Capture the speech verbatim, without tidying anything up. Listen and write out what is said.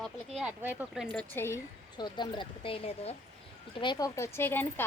లోపలికి అటువైపు ఒక రెండు వచ్చాయి, చూద్దాం బ్రతుకుతాయి లేదో. ఇటువైపు ఒకటి వచ్చాయి కానీ.